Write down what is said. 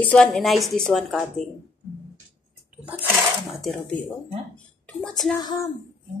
This one, nice this one cutting. Too much laham, Ate Ruby. Oh. Huh? Too much laham.